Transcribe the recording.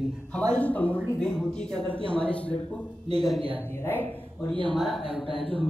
हमारी जो pulmonary vein होती है क्या करती है, हमारे इस ब्लड को लेकर के आती है, राइट। और ये हमारा एओर्टा है जो।